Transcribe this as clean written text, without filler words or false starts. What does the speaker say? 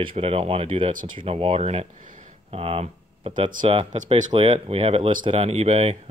But I don't want to do that since there's no water in it. But that's basically it. We have it listed on eBay.